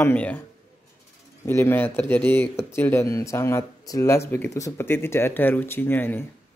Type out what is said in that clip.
Ya milimeter, jadi kecil dan sangat jelas begitu, seperti tidak ada rujinya ini.